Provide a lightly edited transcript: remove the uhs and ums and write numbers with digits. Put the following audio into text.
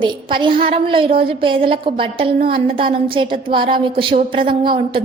పరిహారంలో ఈరోజు పేదలకు బట్టలను అన్నదానం చేయటం ద్వారా మీకు శుభప్రదంగా ఉంటుంది.